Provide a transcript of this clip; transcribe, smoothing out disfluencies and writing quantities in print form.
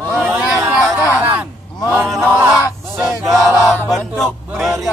Menyatakan menolak segala bentuk.